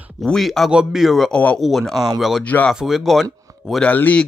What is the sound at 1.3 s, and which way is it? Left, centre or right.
Speech, left.